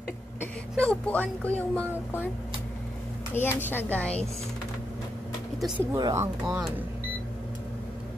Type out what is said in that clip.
Naupuan ko yung mga kwan. Ayan siya, guys. Ito siguro ang on.